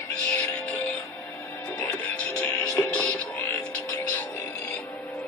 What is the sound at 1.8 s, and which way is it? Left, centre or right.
Music, centre.